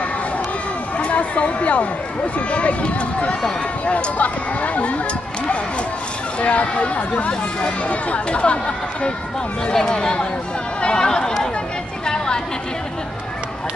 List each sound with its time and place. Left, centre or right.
0.9 s chatter: left
2.3 s speech: left
6.4 s speech: left
9.7 s speech: centre